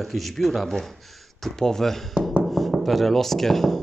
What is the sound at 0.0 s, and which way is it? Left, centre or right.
Speech, centre.